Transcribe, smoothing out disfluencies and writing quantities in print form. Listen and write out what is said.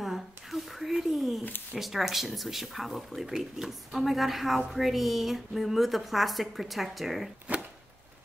How pretty. There's directions. We should probably read these. Oh my god, how pretty. Remove the plastic protector.